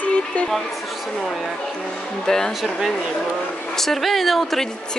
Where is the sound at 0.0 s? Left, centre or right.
Left.